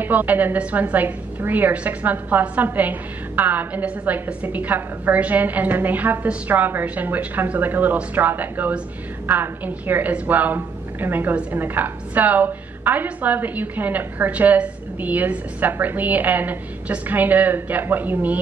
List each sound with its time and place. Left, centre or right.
0.0 s a woman's voice: right